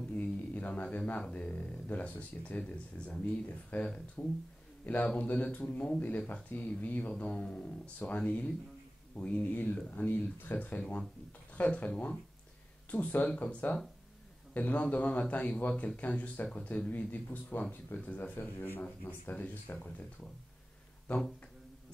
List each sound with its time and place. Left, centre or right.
0.1 s a sound: left
1.3 s speech: centre
10.8 s speech: centre
21.1 s speech: centre